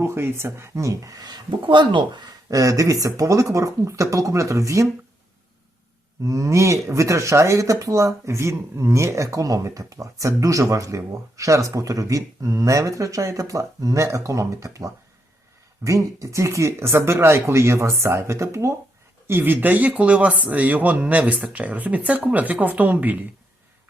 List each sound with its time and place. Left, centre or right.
0.0 s speech: right
2.5 s speech: right
6.2 s speech: right
19.3 s speech: right